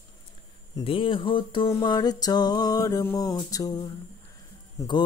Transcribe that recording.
দেহ তোমার চর্মচোর।